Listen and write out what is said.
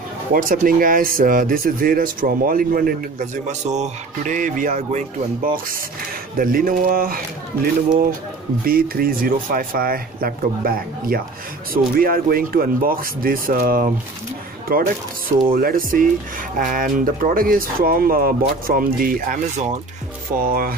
What's happening, guys? This is Dheeraj from All in One Indian Consumer. So today we are going to unbox the Lenovo B3055 laptop bag. Yeah, so we are going to unbox this product. So let us see. And the product is from bought from the Amazon for